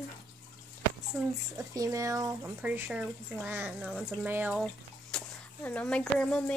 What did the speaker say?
This one's a female, I'm pretty sure because of that, and that one's a male. I don't know, my grandma made.